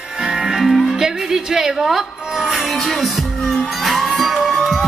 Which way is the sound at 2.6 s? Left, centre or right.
Centre.